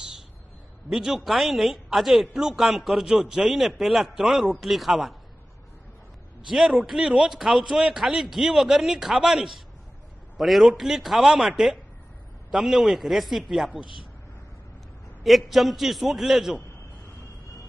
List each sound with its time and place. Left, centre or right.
0.8 s a man's voice: centre
6.4 s a man's voice: centre
15.2 s a man's voice: centre